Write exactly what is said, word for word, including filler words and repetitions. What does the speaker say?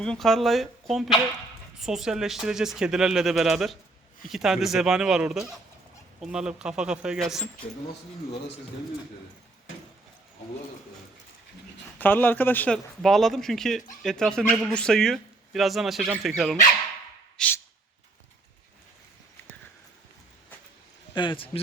Bugün Karla'yı komple sosyalleştireceğiz kedilerle de beraber. İki tane de zebani var orada. Onlarla kafa kafaya gelsin. Kedi nasıl bilmiyorlar ha, ses gelmiyor içeri. Amına kadar. Karla arkadaşlar bağladım çünkü etrafta ne bulursa yiyor. Birazdan açacağım tekrar onu. Şşt. Evet. Bizim